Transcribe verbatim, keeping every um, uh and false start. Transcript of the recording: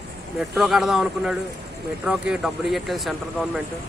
Metro కడదాం అనుకున్నాడు, మెట్రోకి డబ్బులు ఇవ్వట్లేదు సెంట్రల్ గవర్నమెంట్.